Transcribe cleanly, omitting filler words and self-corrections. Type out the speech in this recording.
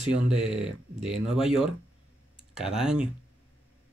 De Nueva York cada año.